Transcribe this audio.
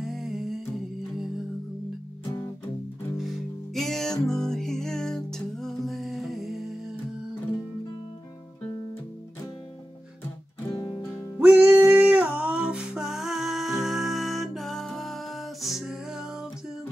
In the hinterland, we all find ourselves in.